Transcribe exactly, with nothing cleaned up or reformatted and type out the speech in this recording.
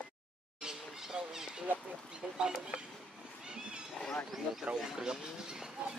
ត្រូវគ្រឿបនេះបាន ត្រូវគ្រឿប។